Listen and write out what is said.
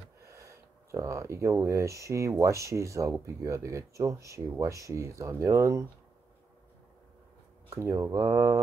자, 이 경우에 she washes 하고 비교해야 되겠죠? She washes 하면 그녀가